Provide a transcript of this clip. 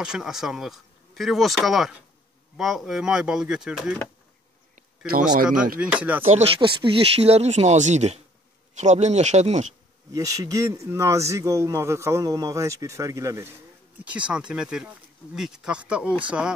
Üçün asanlıq. Perevozkalar. May balı götürdük. Perevozkada ventilyasiya. Qardaş, bəs bu yeşikləriniz nazikdir. Problem yaşatmır. Yeşiyin nazik olmağı, qalın olmağı heç bir fərq eləmir. 2 santimetrlik taxta olsa.